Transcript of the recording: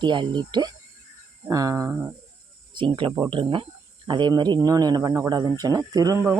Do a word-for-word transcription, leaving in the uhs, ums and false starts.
அள்ளிட்டு சிங்க்கில் போட்டுருங்க. அதே மாதிரி இன்னொன்று என்ன பண்ணக்கூடாதுன்னு சொன்னால், திரும்பவும்.